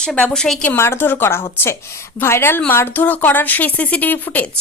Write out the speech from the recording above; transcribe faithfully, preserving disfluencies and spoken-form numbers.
ব্যবসায়ীকে মারধর করা হচ্ছে। ভাইরাল মারধর করার সেই সিসিটিভি ফুটেজ।